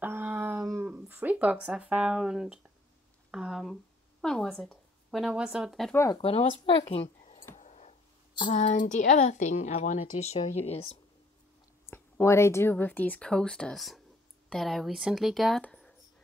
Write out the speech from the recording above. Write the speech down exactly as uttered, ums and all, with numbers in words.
Um, free box I found, um, when was it? When I was out at work, when I was working. And the other thing I wanted to show you is what I do with these coasters that I recently got.